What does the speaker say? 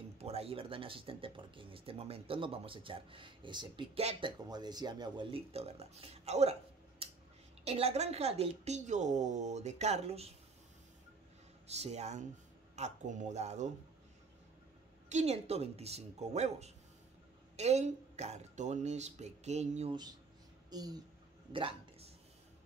Por ahí, ¿verdad, mi asistente? Porque en este momento nos vamos a echar ese piquete, como decía mi abuelito, ¿verdad? Ahora, en la granja del tío de Carlos se han acomodado 525 huevos en cartones pequeños y grandes.